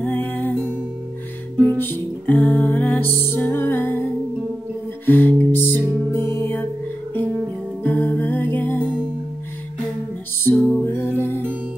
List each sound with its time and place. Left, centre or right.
0.0 s music: left
1.6 s music: left
5.0 s music: left
7.8 s music: left
10.6 s music: left